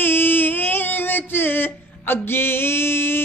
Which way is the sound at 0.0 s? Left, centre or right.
Left.